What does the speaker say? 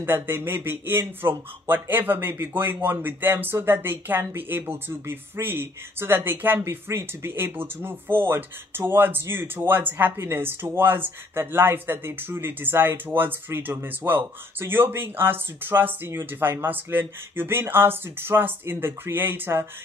That they may be in, from whatever may be going on with them, so that they can be able to be free, so that they can be free to be able to move forward towards you, towards happiness, towards that life that they truly desire, towards freedom as well. So you're being asked to trust in your divine masculine. You're being asked to trust in the Creator.